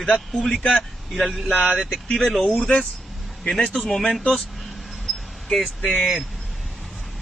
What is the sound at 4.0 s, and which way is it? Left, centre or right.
Speech, left.